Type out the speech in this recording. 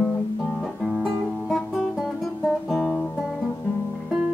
(no speech)